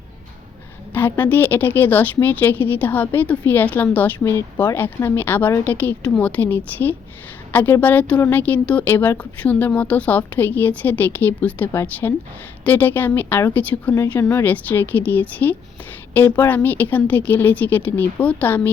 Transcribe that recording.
ঢাকনা দিয়ে এটাকে 10 মিনিট রেখে দিতে হবে। তো ফিরে আসলাম 10 মিনিট পর। এখন আমি আবারও এটাকে একটু মথে নিচ্ছি। আগের বারের তুলনায় কিন্তু এবার খুব সুন্দর মতো সফট হয়ে গিয়েছে, দেখেই বুঝতে পারছেন। তো এটাকে আমি আরও কিছুক্ষণের জন্য রেস্টে রেখে দিয়েছি। এরপর আমি এখান থেকে লেচি কেটে নিব। তো আমি